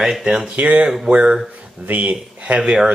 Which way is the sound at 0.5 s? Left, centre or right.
Right.